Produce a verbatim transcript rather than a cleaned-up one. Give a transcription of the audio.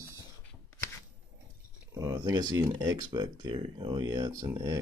Oh, I think I see an X back there. Oh yeah, it's an X.